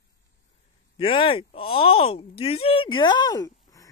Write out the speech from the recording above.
Ghê. Ô, gì chứ ghê.